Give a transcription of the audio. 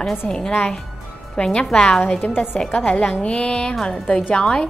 Nó sẽ hiện ở đây. Các bạn nhấp vào thì chúng ta sẽ có thể là nghe hoặc là từ chối.